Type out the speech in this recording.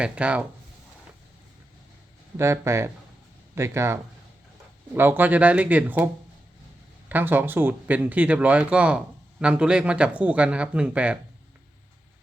8 9 ได้ 8 ได้ 9 เราก็จะได้เลขเด่นครบ ทั้ง 2 สูตรเป็นที่เรียบร้อยก็นำตัวเลขมาจับคู่กันนะครับ 18